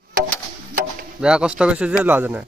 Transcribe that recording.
বেয়া কষ্ট কৰিছে যে ল'ৰাজনে।